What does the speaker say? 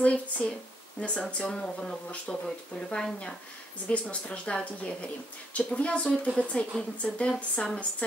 Мисливці несанкціоновано влаштовують полювання, звісно, страждають єгері. Чи пов'язуєте ви цей інцидент саме з